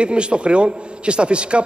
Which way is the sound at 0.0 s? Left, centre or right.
Right.